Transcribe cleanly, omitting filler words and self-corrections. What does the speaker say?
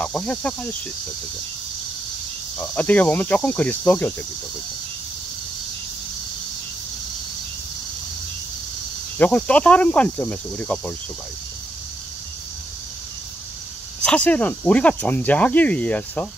라고 해석할 수 있어. 그죠? 어떻게 보면 조금 그리스도교적이죠. 그죠? 이걸 또 다른 관점에서 우리가 볼 수가 있어. 사실은 우리가 존재하기 위해서.